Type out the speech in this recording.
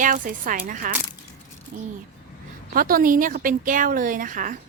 ก้วใสๆนะคะ นี่ เพราะตัวนี้เนี่ยเขาเป็นแก้วเลยนะคะ